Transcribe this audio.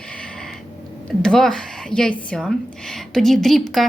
Два яйця, тоді дрібка.